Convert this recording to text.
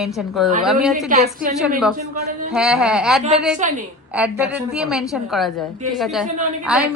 Mention করে দেবো। আমি হচ্ছে ডেসক্রিপশন বক্স, হ্যাঁ, @ দিয়ে মেনশন করা যায়, ঠিক আছে। আমি।